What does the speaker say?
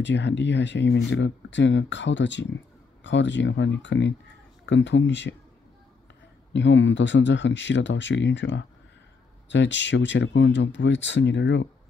就还厉害些，因为这个靠得紧，靠得紧的话，你肯定更痛一些。你看，我们都是这很细的刀修进去啊，在修切的过程中不会刺你的肉。